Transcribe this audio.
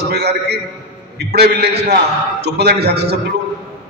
గారికి, ఇప్పుడే విల్లేసిన చొప్పదండి శాసనసభ్యులు.